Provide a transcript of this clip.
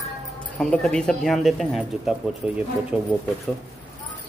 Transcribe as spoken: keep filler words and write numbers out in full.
हम लोग कभी सब ध्यान देते हैं, जूता पोछो, ये पोछो, वो पोछो।